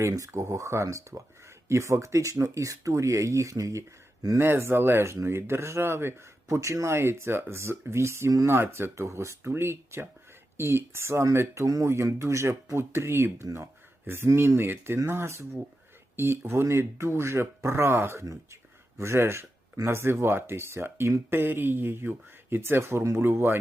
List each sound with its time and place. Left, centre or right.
0.2 s speech: right
4.4 s speech: right
8.4 s speech: right